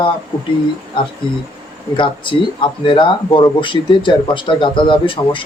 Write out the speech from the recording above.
পুঁটি আর কি গাচ্ছি। আপনারা বড় বড়শিতে 4-5টা গাঁথা যাবে, সমস্যা।